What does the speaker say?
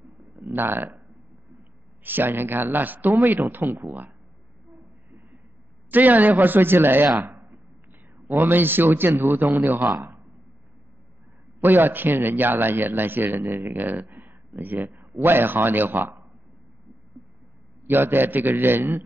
那想想看，那是多么一种痛苦啊！这样的话说起来呀，我们修净土宗的话，不要听人家那些人的那些外行的话，要在这个人。